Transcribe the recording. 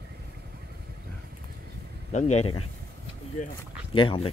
Lớn ghê thiệt à. Ghê không? Ghê hồng thiệt.